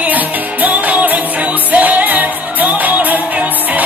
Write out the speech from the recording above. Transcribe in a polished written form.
No more excuses, no more excuses.